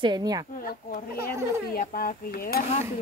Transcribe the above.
Xenia. Pero corriendo, tía, para que llegue rápido.